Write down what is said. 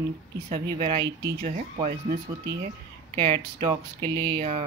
इनकी सभी वैरायटी जो है पॉइजनस होती है। कैट्स, डॉग्स के लिए या।